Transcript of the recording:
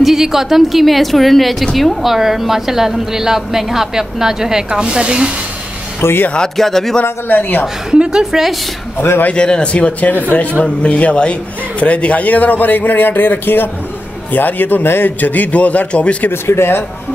जी जी, गौतम की मैं स्टूडेंट रह चुकी हूँ और माशाअल्लाह अल्हम्दुलिल्लाह अब मैं यहाँ पे अपना जो है काम कर रही हूँ। तो ये हाथ के हाथ अभी बना कर ला रही हैं आप? बिल्कुल फ्रेश। अबे भाई तेरे नसीब अच्छे हैं, फ्रेश मिल गया भाई। फ्रेश दिखाइएगा ज़रा ऊपर, एक मिनट यहाँ ट्रे रखिएगा। यार ये तो नए जदीद 2024 के बिस्किट है यार।